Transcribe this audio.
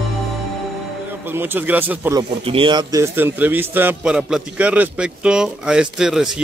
Pues muchas gracias por la oportunidad de esta entrevista para platicar respecto a este reciente.